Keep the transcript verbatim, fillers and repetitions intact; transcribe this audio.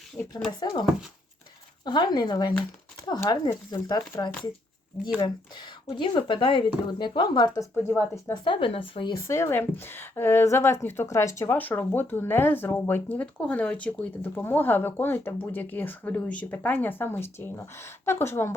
І принесе вам гарні новини та гарний результат праці. Діви. У дів випадає відлюдник. Вам варто сподіватись на себе, на свої сили. За вас ніхто краще вашу роботу не зробить. Ні від кого не очікуйте допомоги, а виконуйте будь-які хвилюючі питання самостійно. Також вам